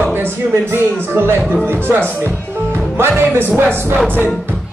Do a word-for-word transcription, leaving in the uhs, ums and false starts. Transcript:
As human beings collectively, trust me. My name is Wes Felton.